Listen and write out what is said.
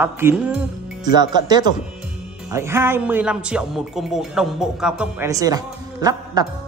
Kín giờ cận Tết rồi. Đấy, 25 triệu một combo đồng bộ cao cấp NC này, lắp đặt.